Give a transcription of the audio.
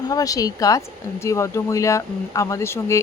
ভাবা সেই কাজ, যে ভদ্রমহিলা আমাদের সঙ্গে।